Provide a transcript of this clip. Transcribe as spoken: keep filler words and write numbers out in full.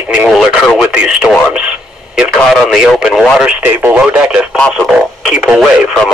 Lightning will occur with these storms. If caught on the open water, stay below deck if possible. Keep away from